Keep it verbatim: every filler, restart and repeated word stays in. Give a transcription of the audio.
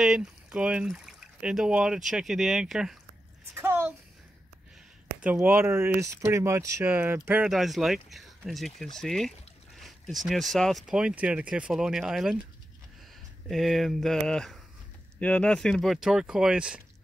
Going in the water, checking the anchor. It's cold. The water is pretty much uh, paradise-like, as you can see. It's near South Point here, the Kefalonia Island. And uh, yeah, nothing but turquoise.